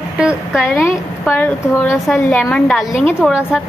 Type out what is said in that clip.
करें पर थोड़ा सा लेमन डाल देंगे, थोड़ा सा।